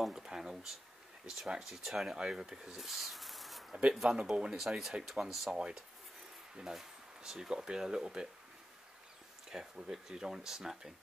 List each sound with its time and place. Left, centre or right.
0.1 s speech: centre
1.6 s speech: centre
2.1 s speech: centre
4.2 s speech: right
4.6 s speech: centre
5.6 s speech: centre
9.5 s speech: centre